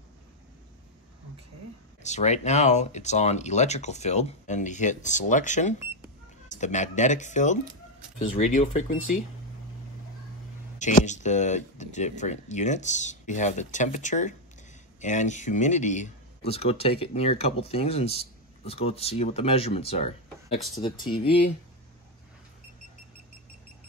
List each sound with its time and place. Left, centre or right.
2.0 s speech: left
10.8 s speech: left